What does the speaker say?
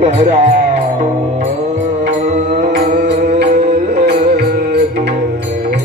करा.